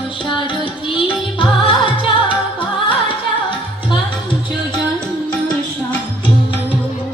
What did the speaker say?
সারথি বাজা বাজা পাঞ্চজন্য শঙ্খ।